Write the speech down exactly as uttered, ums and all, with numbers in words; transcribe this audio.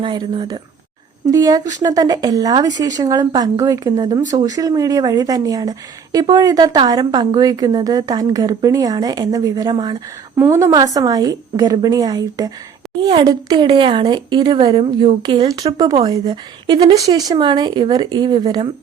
ആയിരുന്നു അത്. ദിയ കൃഷ്ണ തന്റെ എല്ലാ വിശേഷങ്ങളും പങ്കുവെക്കുന്നതും സോഷ്യൽ മീഡിയ വഴി തന്നെയാണ്. ഇപ്പോഴിതാ താരം പങ്കുവെക്കുന്നത് താൻ ഗർഭിണിയാണ് എന്ന വിവരമാണ്. മൂന്ന് മാസമായി ഗർഭിണിയായിട്ട്. ഈ അടുത്തിടെയാണ് ഇരുവരും യു കെയിൽ ട്രിപ്പ് പോയത്. ഇതിനുശേഷമാണ് ഇവർ ഈ വിവരം.